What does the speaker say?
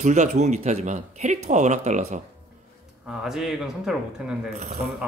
둘 다 좋은 기타지만 캐릭터가 워낙 달라서. 아직은 선택을 못했는데 저는.